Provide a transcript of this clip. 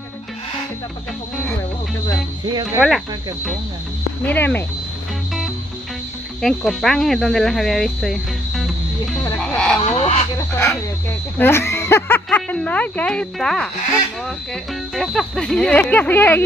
Hola. Míreme. En Copán es donde las había visto yo. No, que ahí está. No, que es que así.